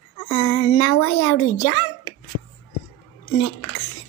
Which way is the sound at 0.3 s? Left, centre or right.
Left.